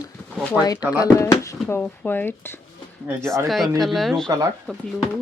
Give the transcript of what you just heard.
White colour বা off white. এই যে আরেকটা navy blue colour. Blue.